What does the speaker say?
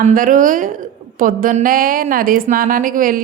అందరూ పొద్దున్నే నదీ స్నానానికి వెళ్ళి.